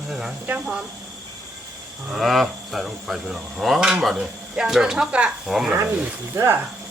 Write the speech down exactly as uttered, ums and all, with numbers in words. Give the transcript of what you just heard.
จังหอม อ่าใส่ลงไปพี่น้องหอมบัดนี้ จากนั้นเขาก็ หอมแล้ว หามีดเด้อ